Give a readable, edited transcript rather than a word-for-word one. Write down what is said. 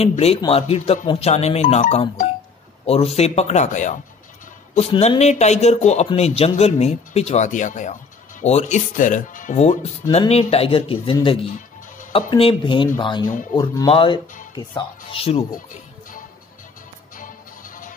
Black market तक पहुंचाने में नाकाम हुई और उसे पकड़ा गया। उस नन्हे टाइगर को अपने जंगल में भिजवा दिया गया और इस तरह वो उस नन्हे टाइगर की ज़िंदगी अपने बहन भाइयों और माँ के साथ शुरू हो गई।